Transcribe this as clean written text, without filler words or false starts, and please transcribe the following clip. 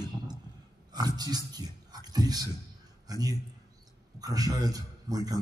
Артистки, актрисы, они украшают мой концерт.